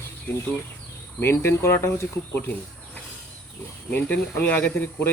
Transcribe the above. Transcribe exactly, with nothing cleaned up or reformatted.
কিন্তু মেনটেন করাটা হচ্ছে খুব কঠিন। মেনটেন আমি আগে থেকে করে।